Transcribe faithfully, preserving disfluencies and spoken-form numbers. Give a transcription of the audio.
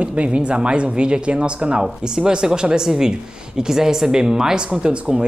Muito bem-vindos a mais um vídeo aqui no nosso canal. E se você gostar desse vídeo e quiser receber mais conteúdos como